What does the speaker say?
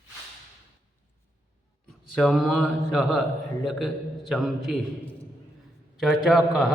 ચમચઃ એટલે કે ચમચી. ચચકઃ.